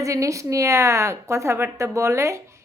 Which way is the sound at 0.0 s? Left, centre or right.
Right.